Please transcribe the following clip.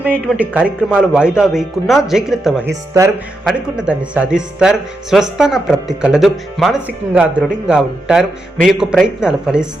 ముఖ్యమైనటువంటి కార్యక్రమాలు వాయిదా వేయకుండా జాగ్రత్త వహిస్తారు. అనుకున్న దాన్ని సాధిస్తారు. స్వస్థాన ప్రాప్తి కలదు. మానసికంగా దృఢంగా ఉంటారు. మీ యొక్క ప్రయత్నాలు ఫలిస్తాయి.